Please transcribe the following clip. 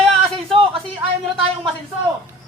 Asenso kasi ayaw nila tayo umasenso.